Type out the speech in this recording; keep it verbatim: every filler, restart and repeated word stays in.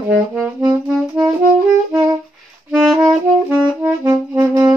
(no speech)